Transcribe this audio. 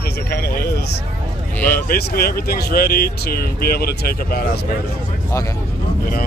Because it kind of is. Yeah. But basically everything's ready to be able to take a badass motor. Okay. You know?